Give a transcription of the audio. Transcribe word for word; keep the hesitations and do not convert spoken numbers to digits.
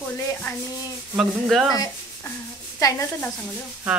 कोले आणि मगदूम ग. चॅनलचं नाव सांगलो. हा.